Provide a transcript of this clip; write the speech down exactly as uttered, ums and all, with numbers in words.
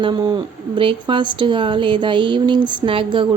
మనము బ్రేక్ఫాస్ట్గా లేదా ఈవినింగ్ స్నాక్గా కూడా.